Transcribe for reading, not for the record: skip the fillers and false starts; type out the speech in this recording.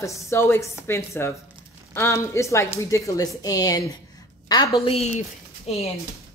It's so expensive. It's like ridiculous. And I believe in